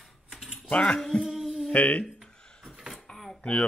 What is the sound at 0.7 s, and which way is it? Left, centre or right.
Speech, left.